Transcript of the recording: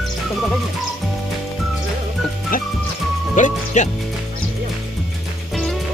Bukan, bukan, ini. Hah? Boleh? Ya.